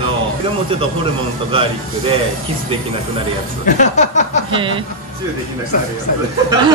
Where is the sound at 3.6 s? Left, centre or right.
Left.